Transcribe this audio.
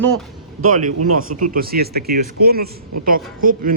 Далі у нас отут ось є такий ось конус, отак, хоп, він.